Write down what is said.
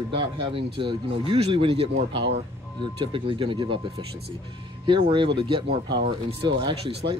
Not having to, you know, usually when you get more power, you're typically going to give up efficiency. Here we're able to get more power and still actually slightly